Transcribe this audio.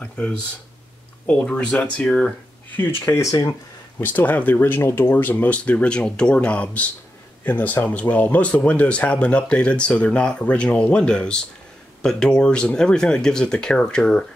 Like those old rosettes here, huge casing. We still have the original doors and most of the original doorknobs in this home as well. Most of the windows have been updated, so they're not original windows, but doors and everything that gives it the character